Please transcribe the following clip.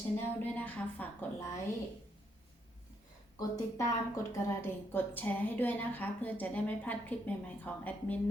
Channel ด้วยนะคะ ฝากกดไลค์ กดติดตาม กดกระดิ่ง กดแชร์ให้ด้วยนะคะ เพื่อจะได้ไม่พลาดคลิปใหม่ๆของแอดมิน